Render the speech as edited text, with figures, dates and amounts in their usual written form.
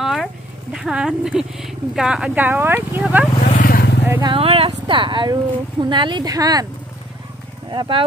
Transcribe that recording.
ধান, গাঁৱৰ কি হ'ব, গাঁৱৰ ৰাস্তা আৰু সোণালী ধান। তাৰপৰা।